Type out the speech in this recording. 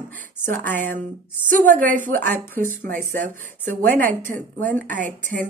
So I am super grateful I pushed myself. So when I turned